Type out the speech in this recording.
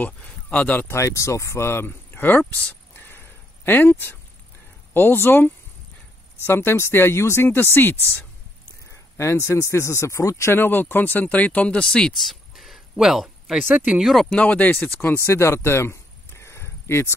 Other types of herbs. And also sometimes they are using the seeds. And since this is a fruit channel, we'll concentrate on the seeds. Well, I said in Europe nowadays it's considered